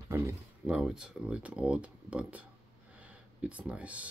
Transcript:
I mean, now it's a little odd, but it's nice.